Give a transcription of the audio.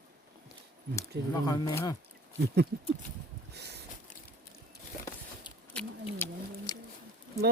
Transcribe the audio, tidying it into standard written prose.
Noj qhov me.